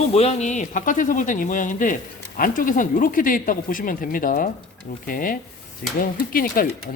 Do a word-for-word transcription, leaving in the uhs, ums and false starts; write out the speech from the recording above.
이 모양이 바깥에서 볼 땐 이 모양인데 안쪽에선 이렇게 돼 있다고 보시면 됩니다. 이렇게 지금 흡기니까.